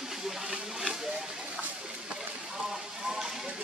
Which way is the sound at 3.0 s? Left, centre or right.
Centre.